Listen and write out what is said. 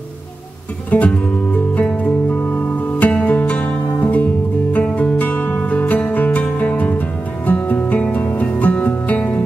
(no speech)